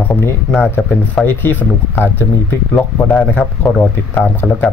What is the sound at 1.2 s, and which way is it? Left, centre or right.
Speech, left.